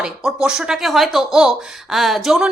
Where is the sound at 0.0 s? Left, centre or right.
Centre.